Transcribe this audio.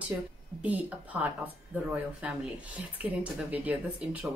To be a part of the royal family. Let's get into the video. This intro.